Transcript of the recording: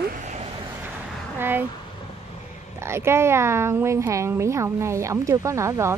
Đây, tại cái nguyên hàng Mỹ Hồng này ổng chưa có nở rộ.